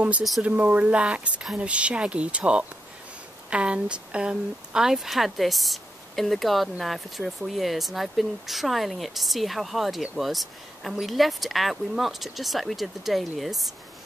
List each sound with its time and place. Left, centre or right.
0.4 s speech: right; by 13.7 s centre